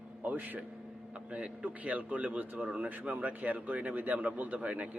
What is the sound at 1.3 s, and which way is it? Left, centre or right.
Speech, right.